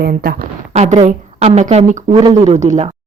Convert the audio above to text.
ಅಂತ. ಆದ್ರೆ ಆ ಮೆಕ್ಯಾನಿಕ್ ಊರಲ್ಲಿರೋದಿಲ್ಲ.